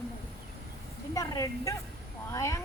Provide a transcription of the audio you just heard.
ഇതിന്റെ റെഡ്.